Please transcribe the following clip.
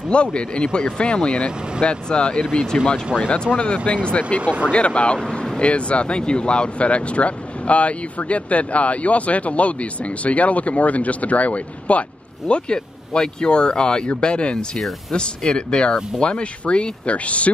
Loaded and you put your family in it, that's it'd be too much for you. That's one of the things that people forget about is, thank you, loud FedEx truck. You forget that you also have to load these things, so you got to look at more than just the dry weight. But look at like your bed ends here. They are blemish free. They're super